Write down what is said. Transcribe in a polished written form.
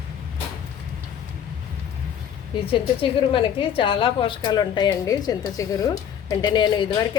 ఈ చింత చిగురు మనకి చాలా పోషకాలు ఉంటాయండి. చింత చిగురు అంటే నేను ఇదివరకే